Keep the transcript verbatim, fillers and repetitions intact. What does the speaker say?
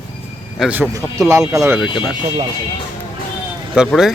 আর সব সব তো লাল কালারের কেনা। সব লাল কালার। তারপরে?